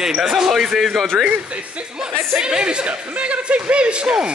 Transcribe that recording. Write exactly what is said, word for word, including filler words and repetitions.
That's how long he said he's gonna drink it? Say six months. Man, take baby steps. The man gotta take baby steps.